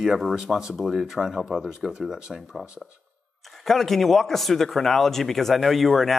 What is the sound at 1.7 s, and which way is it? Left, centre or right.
Speech, centre.